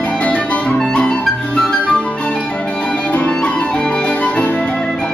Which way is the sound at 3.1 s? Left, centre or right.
Left.